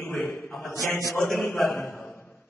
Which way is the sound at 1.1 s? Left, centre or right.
Centre.